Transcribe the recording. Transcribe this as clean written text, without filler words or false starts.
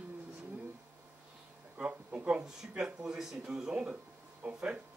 D'accord? Donc quand vous superposez ces deux ondes, en fait,